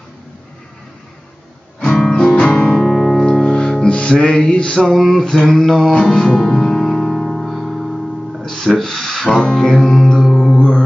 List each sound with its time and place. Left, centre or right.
1.8 s music: centre
2.1 s music: centre
4.5 s male singing: centre
4.8 s mantra: centre
5.9 s music: centre
10.2 s mantra: centre